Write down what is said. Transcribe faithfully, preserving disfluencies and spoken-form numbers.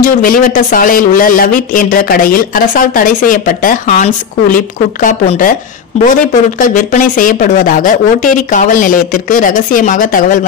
மீஞ்சூர் வெளிவட்ட சாலையில் உள்ள லவித் என்ற கடையில் அரசால் தடை செய்யப்பட்ட ஹான்ஸ், கூலிப், குட்கா போன்ற போதைப் பொருட்கள் விற்பனை செய்யப்படுவதாக ஓட்டேரி காவல் நிலையத்திற்கு ரகசியமாக தகவல்.